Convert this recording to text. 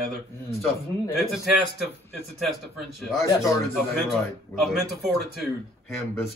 It's tough. It's a test of friendship. I started the day right with of mental fortitude. Ham biscuit.